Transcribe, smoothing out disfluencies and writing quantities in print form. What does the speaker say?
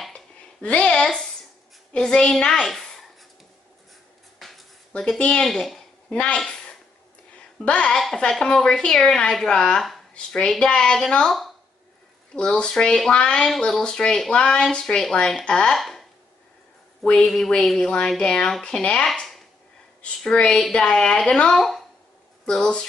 This is a knife. Look at the ending, knife. But if I come over here and I draw straight diagonal, little straight line, little straight line, straight line up, wavy, wavy line down, connect, straight diagonal, little